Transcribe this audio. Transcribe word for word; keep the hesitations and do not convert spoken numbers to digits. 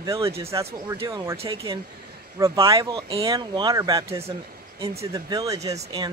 Villages. That's what we're doing. We're taking revival and water baptism into the villages and